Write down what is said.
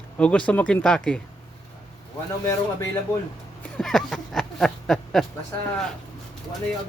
O gusto mo Kentucky? Kung ano merong available. Basta kung ano yung